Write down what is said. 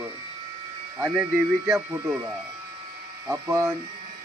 आणि देवीच्या फोटोला आपण.